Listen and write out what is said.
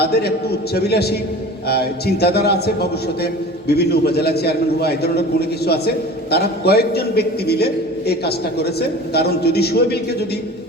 তাদের একটু উচ্চাভিলাষী চিন্তাধারা আছে, ভবিষ্যতে বিভিন্ন উপজেলা চেয়ারম্যান হওয়া এই ধরনের কোনো কিছু আছে। তারা কয়েকজন ব্যক্তি মিলে এই কাজটা করেছে। কারণ যদি সোহেবিলকে যদি